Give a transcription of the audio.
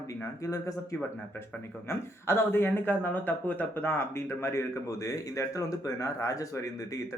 அப்படின்னா கீழ இருக்க சப்ஸ்கிரைப் பட்டனை பிரஸ் பண்ணிக்கோங்க. அதாவது என்னைக்கா இருந்தாலும் தப்பு தப்பு தான் அப்படின்ற மாதிரி இருக்கும்போது, இந்த இடத்துல வந்து பார்த்தீங்கன்னா ராஜேஸ்வரி இருந்துட்டு இத்தனை